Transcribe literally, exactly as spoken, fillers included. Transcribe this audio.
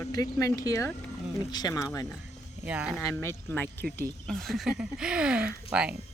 Treatment here in Kshemavana. Yeah. And I met my cutie. Fine.